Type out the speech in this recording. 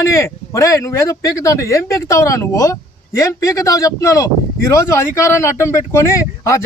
ఒరే నువ్వేదో పీకుతా అంటే ఏం పీకుతావురా నువ్వు, ఏం పీకుతావు చెప్తున్నాను. ఈరోజు అధికారాన్ని అడ్డం పెట్టుకొని ఆ